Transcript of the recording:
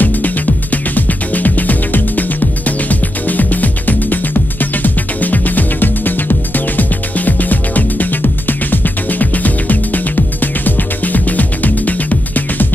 (no speech)